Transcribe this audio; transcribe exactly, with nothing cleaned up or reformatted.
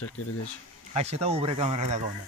কেটে দিয়েছে। আর সেটাও উপরে ক্যামেরা দেখাও না।